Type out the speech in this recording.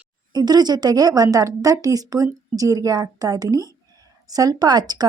ಇದ್ರ ಜೊತೆಗೆ ಒಂದು ಅರ್ಧ ಟೀ ಸ್ಪೂನ್ ಜೀರಿಗೆ ಹಾಕ್ತಾಯಿದ್ದೀನಿ. ಸ್ವಲ್ಪ ಅಚ್ಕ.